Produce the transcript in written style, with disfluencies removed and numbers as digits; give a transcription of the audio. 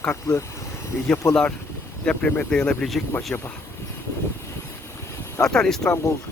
Katlı yapılar depreme dayanabilecek mi acaba? Zaten İstanbul